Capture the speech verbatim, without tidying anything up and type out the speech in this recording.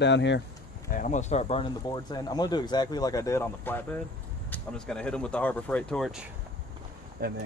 Down here, and I'm gonna start burning the boards in. I'm gonna do exactly like I did on the flatbed. I'm just gonna hit them with the Harbor Freight torch and then